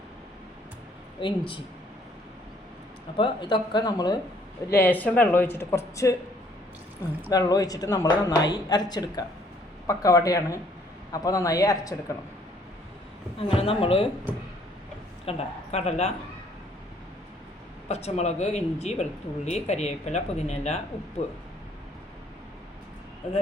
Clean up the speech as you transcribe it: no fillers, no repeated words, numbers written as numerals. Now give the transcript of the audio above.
ഇഞ്ചി. അപ്പോൾ ഇതൊക്കെ നമ്മൾ ലേശം വെള്ളം ഒഴിച്ചിട്ട്, കുറച്ച് വെള്ളം ഒഴിച്ചിട്ട് നമ്മൾ നന്നായി അരച്ചെടുക്കുക. പക്കവടയാണ്, അപ്പോൾ നന്നായി അരച്ചെടുക്കണം. അങ്ങനെ നമ്മൾ കണ്ട കടല, പച്ചമുളക്, ഇഞ്ചി, വെളുത്തുള്ളി, കരിവേപ്പില, പുതിനയില, ഉപ്പ്.